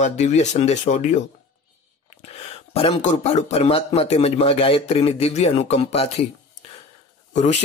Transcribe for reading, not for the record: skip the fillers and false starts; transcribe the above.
આ દિવ્ય સંદેશ ઓડિયો પરમ કૃપાળુ પરમાત્મા તેમજ મા ગાયત્રીની દિવ્ય અનુકંપાથી ઋષિ.